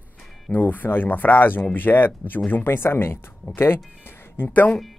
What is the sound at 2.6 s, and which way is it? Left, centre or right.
Speech, left.